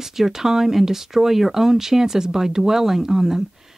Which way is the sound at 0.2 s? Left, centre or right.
Centre.